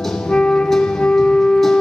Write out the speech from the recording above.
(no speech)